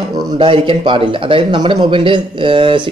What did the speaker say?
ഉണ്ടായിരിക്കാൻ പാടില്ല. അതായത് നമ്മുടെ മൊബൈലിന്റെ